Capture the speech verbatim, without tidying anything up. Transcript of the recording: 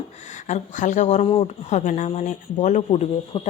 আর হালকা গরমও হবে না, মানে বলক উঠবে, ফোটা।